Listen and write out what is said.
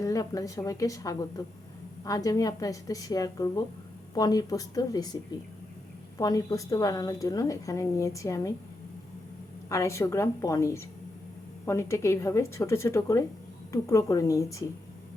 চ্যানেলে আপনাদের সবাইকে স্বাগত। আজ আমি আপনাদের সাথে শেয়ার করব পনির পোস্তর রেসিপি। পনির পোস্ত বানানোর জন্য এখানে নিয়েছি আমি 250 গ্রাম পনির। পনিরটাকে এইভাবে ছোট ছোট করে টুকরো করে নিয়েছি।